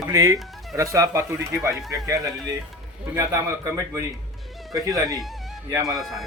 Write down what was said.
आपली रस्सा पातोडीची भाजी प्लेट तयार झालेली आहे. तुम्ही आता आम्हाला कमेंटमध्ये कशी झाली या मला सांगा.